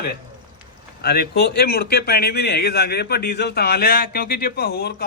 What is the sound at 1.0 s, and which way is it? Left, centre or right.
A man's voice, left.